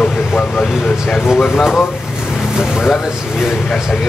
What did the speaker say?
Que cuando Aguirre sea gobernador, me pueda recibir en Casa Guerrero.